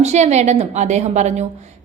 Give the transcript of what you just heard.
സംശയം വേണ്ടെന്നും അദ്ദേഹം പറഞ്ഞു.